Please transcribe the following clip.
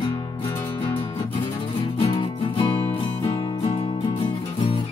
(no speech)